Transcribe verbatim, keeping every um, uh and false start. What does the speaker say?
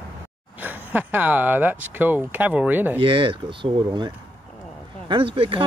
That's cool. Cavalry, isn't it? Yeah, it's got a sword on it. Oh, wow. And there's a bit of